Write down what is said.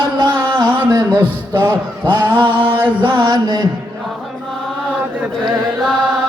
সালাম মুস্তাফা জানে।